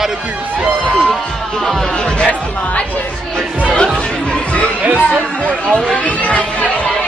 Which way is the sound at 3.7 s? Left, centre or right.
Left.